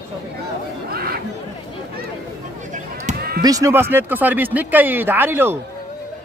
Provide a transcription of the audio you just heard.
Vishnu बस्नेतको service निकै धारिलो।